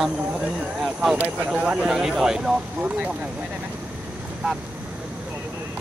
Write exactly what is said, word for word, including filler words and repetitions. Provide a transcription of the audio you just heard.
เข้าไปประตูวัดเลย ทางนี้ปล่อย